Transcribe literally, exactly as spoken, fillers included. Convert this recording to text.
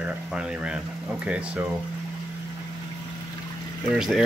Finally ran. Okay, so there's the air.